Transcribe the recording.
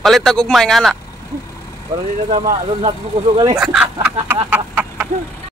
Palit tag ugmay nga ana. Para di na tama, lunat mo kusog gali.